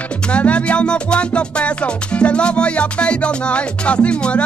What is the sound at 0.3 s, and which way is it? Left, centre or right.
Music, left.